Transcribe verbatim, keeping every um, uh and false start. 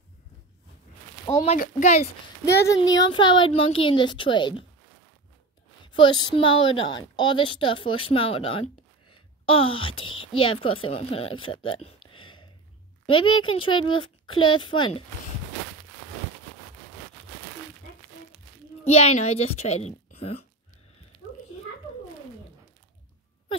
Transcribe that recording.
Oh my god, guys, there's a neon flowered monkey in this trade. For a Smilodon. All this stuff for a Smilodon. Oh, dang it. Yeah, of course they weren't gonna accept that. Maybe I can trade with Claire's friend. Yeah, I know, I just traded her.